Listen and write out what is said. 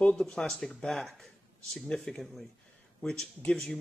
Pulled the plastic back significantly, which gives you